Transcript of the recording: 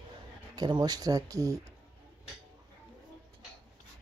Quero mostrar aqui.